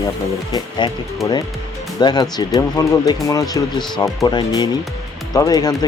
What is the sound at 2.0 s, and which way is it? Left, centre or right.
Speech, centre.